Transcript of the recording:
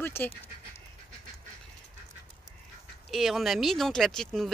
Goûter. Et on a mis donc la petite nouvelle.